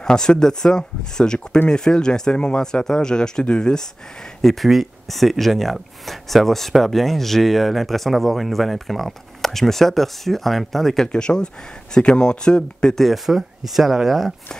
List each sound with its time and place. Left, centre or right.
0.0 s speech: centre
4.4 s speech: centre
11.1 s speech: centre
13.0 s speech: centre